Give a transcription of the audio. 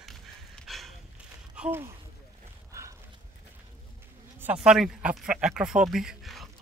Oh. Suffering acrophobia.